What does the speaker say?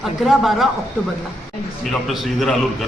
11-12 ऑक्टोबरला. मी डॉक्टर श्रीधर आलूरकर.